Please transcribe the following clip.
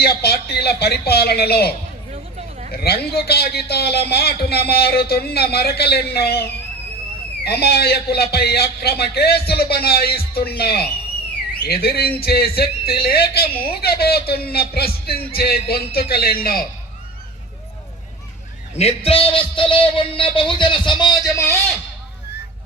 పార్టీల పరిపాలనలో రంగు కాగితాల మాటున మారుతున్న మరకలెన్నో, అమాయకులపై అక్రమ కేసులు బనాయిస్తున్న, ఎదిరించే శక్తి లేక మూగబోతున్న ప్రశ్నించే గొంతుకలెన్నో. నిద్రావస్థలో ఉన్న బహుజన సమాజమా?